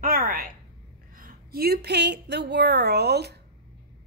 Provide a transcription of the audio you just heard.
All right. You paint the world.